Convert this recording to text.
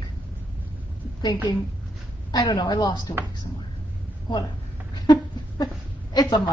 Thinking, I don't know, I lost a week somewhere. Whatever. It's a month.